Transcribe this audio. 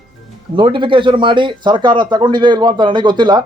Notification ಮಾಡಿ ಸರ್ಕಾರ ತಗೊಂಡಿದೆ ಇಲ್ವಾ ಅಂತ ನನಗೆ ಗೊತ್ತಿಲ್ಲ.